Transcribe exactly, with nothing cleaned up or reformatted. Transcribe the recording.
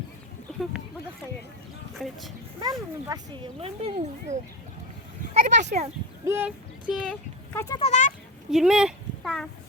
Burada sayıyorum. Evet. Ben bunu başlayayım. Ben bilmiyorum. Hadi başlayalım. Bir, iki, kaça kadar? yirmi. Tamam.